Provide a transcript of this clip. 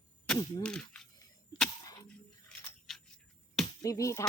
อื้อหือ พี่ๆ